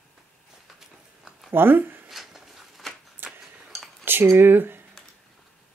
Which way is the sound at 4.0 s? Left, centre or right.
Right.